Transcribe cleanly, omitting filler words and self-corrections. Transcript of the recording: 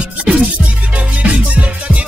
Give it to me, selector, give.